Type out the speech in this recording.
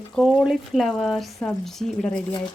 Cauliflower sabzi ഇവിടെ ready ആയി.